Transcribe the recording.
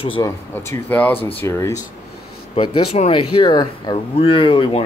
Was a 2000 series, but this one right here, I really want.